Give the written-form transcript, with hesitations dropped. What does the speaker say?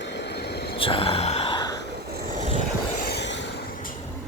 자.